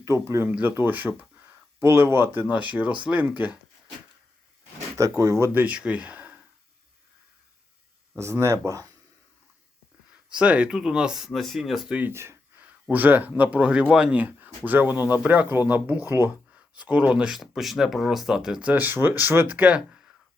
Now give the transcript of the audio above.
Підтоплюємо для того, щоб поливати наші рослинки такою водичкою з неба. Все, і тут у нас насіння стоїть уже на прогріванні, вже воно набрякло, набухло, скоро почне проростати. Це швидке.